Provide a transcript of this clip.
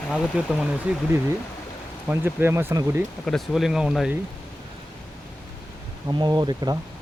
నాగతీర్థం అనేసి గుడి ఇది, మంచి ఫేమస్ అయిన గుడి. అక్కడ శివలింగం ఉన్నాయి, అమ్మవారు ఇక్కడ.